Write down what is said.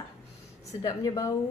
Sedapnya bau.